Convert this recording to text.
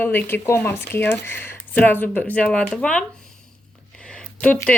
Великі комовські, я зразу взяла два. Тут.